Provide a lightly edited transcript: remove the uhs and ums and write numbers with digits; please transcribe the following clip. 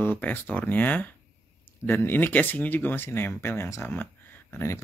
PS Store-nya. Dan ini casingnya juga masih nempel yang sama, karena ini.